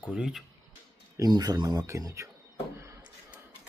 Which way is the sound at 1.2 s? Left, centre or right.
Right.